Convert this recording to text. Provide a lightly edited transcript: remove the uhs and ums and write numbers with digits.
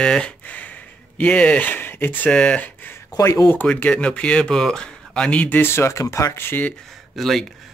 Yeah, it's quite awkward getting up here, but I need this so I can pack shit. There's like